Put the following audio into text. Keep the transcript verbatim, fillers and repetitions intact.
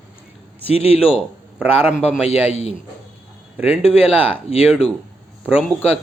చిలీలో ప్రారంభమయ్యాయి. రెండు వేల ఏడు ప్రముఖ.